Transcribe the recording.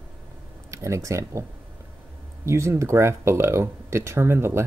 An example. Using the graph below, determine the left